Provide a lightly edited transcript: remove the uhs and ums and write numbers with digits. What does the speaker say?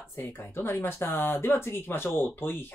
正解となりました。では次行きましょう。問い。